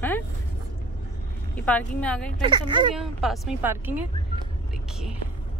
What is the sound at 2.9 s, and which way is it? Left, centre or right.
Speech, centre.